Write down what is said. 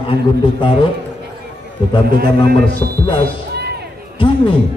Anggun ditarik, digantikan nomor 11 Dini.